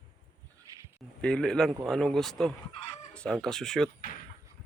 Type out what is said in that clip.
Pili lang kung anong gusto. Saan ka sushoot.